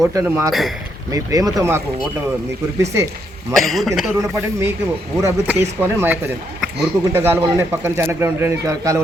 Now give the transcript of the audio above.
ఓట్లను మాకు మీ ప్రేమతో మాకు ఓట్లు మీకు కురిపిస్తే మన ఊరికి ఎంతో రుణపడి మీకు ఊరు అభివృద్ధి చేసుకోవాలని మా యొక్క మురుకుగుంట కాలువలు ఉన్నాయి, పక్కన చాలా గ్రౌండ్ కాలువలు.